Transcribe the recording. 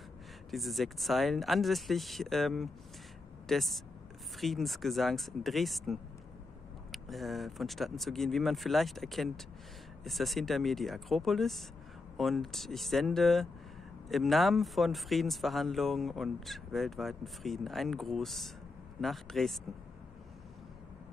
Diese sechs Zeilen anlässlich des Friedensgesangs in Dresden vonstatten zu gehen. Wie man vielleicht erkennt, ist das hinter mir die Akropolis und ich sende im Namen von Friedensverhandlungen und weltweiten Frieden einen Gruß nach Dresden.